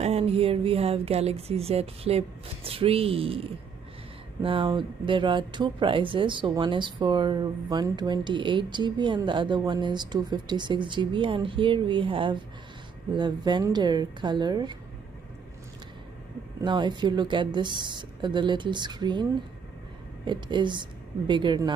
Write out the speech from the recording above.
And here we have Galaxy Z Flip3. Now there are two prices, so one is for 128 GB and the other one is 256 GB. And here we have lavender color. Now if you look at this, the little screen, it is bigger now.